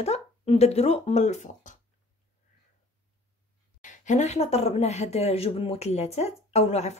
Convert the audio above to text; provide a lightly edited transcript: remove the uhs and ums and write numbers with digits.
هذا ندردرو من الفوق. هنا حنا طربنا هاد الجبن مثلثات او عفوا.